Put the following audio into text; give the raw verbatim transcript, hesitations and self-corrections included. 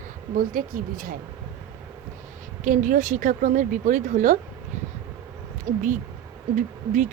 বলতে কী বোঝায়? কেন্দ্রীয় শিক্ষাক্রমের বিপরীত হলো। বি।